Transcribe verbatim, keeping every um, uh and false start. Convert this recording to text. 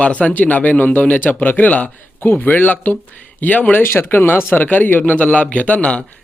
वारसांची नावे नोंदवण्याच्या प्रक्रियेला खूप वेळ लागतो. यामुळे शेतकऱ्यांना सरकारी योजनांचा लाभ घेताना.